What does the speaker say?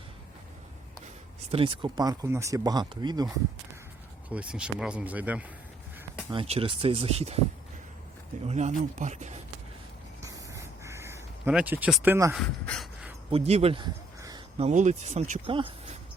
Стрийського парку у нас є багато відео. Колись іншим разом зайдемо навіть через цей захід і оглянемо парк. До речі, частина будівель на вулиці Самчука.